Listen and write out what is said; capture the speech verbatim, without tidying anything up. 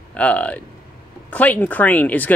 Uh, Clayton Crain is going